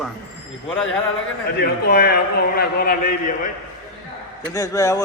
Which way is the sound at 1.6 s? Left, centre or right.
Left.